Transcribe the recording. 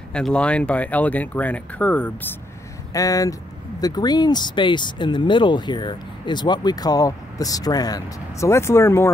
and lined by elegant granite curbs. And the green space in the middle here is what we call the Strand. So let's learn more.